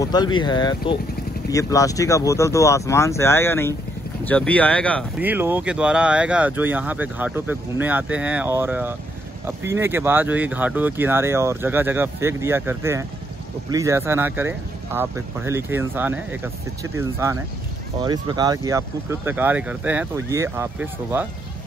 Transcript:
बोतल भी है तो ये प्लास्टिक का बोतल तो आसमान से आएगा नहीं, जब भी आएगा ही लोगों के द्वारा आएगा जो यहाँ पे घाटों पे घूमने आते हैं और पीने के बाद जो ये घाटों के किनारे और जगह जगह फेंक दिया करते हैं। तो प्लीज़ ऐसा ना करें, आप एक पढ़े लिखे इंसान हैं, एक शिक्षित इंसान हैं और इस प्रकार की आप कुकृत्य कार्य करते हैं तो ये आपके शोभा।